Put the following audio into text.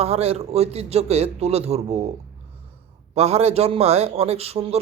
পাহাড়ের ঐতিহ্যকে তুলে ধরব। পাহাড়ে জন্মায় অনেক সুন্দর।